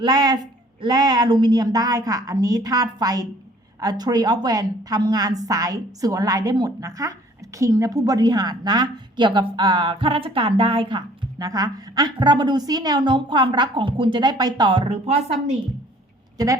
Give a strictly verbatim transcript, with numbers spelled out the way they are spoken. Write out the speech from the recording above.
แร่แร่อลูมิเนียมได้ค่ะ อันนี้ธาตุไฟ Three of Wands ทำงานสายสื่อออนไลน์ได้หมดนะคะ King นะผู้บริหารนะ เกี่ยวกับข้าราชการได้ค่ะนะคะอ่ะเรามาดูซิแนวโน้มความรักของคุณจะได้ไปต่อหรือพ่อซ้ำนี่ จะได้